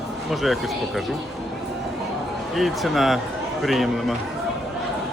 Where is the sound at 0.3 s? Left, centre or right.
Centre.